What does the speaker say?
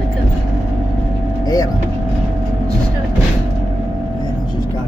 Era. Non si scarica. Non si scarica.